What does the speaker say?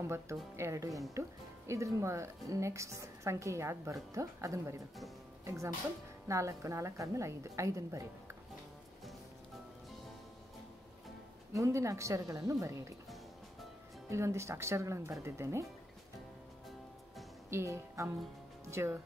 9, 2, 8. ಇದ್ರ ನೆಕ್ಸ್ಟ್ ಸಂಖ್ಯೆ ಯಾವ್ದು ಬರುತ್ತೋ ಅದನ್ನು ಬರಿಬೇಕು. ಎಕ್ಸಾಂಪಲ್ 4, 4 ಆದಮೇಲೆ 5, 5ನ್ನು ಬರೀಬೇಕು. ಮುಂದಿನ ಅಕ್ಷರಗಳನ್ನು ಬರೆಯಿರಿ. ಇಲ್ಲಿ ಒಂದಿಷ್ಟು ಅಕ್ಷರಗಳನ್ನು ಬರೆದಿದ್ದೇನೆ. ಎ, ಅಂ, ಜ.